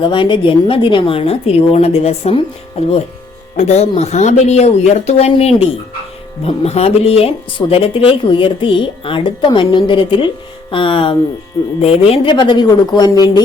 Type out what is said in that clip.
ഭഗവാന്റെ ജന്മദിനമാണ് തിരുവോണ ദിവസം. അതുപോലെ അത് മഹാബലിയെ ഉയർത്തുവാൻ വേണ്ടി, മഹാബലിയെ സുതലത്തിലേക്ക് ഉയർത്തി അടുത്ത മന്വന്തരത്തിൽ ദേവേന്ദ്ര പദവി കൊടുക്കുവാൻ വേണ്ടി.